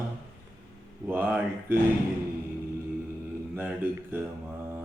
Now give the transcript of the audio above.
வாழ்க்கையில் நடுக்கமா?